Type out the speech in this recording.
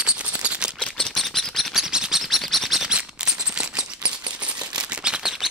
(no speech)